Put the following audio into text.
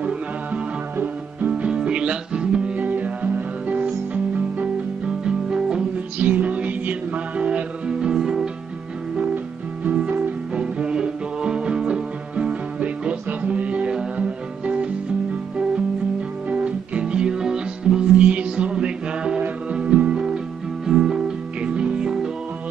Luna y las estrellas, con el cielo y el mar, conjunto de cosas bellas que Dios nos quiso dejar. Qué lindo.